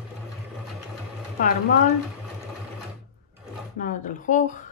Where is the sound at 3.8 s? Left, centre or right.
Left.